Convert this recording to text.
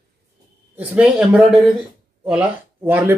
इसमें एम्ब्रॉयडरी वाला वारली।